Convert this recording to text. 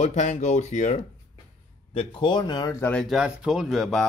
Oil pan goes here. The corner that I just told you about.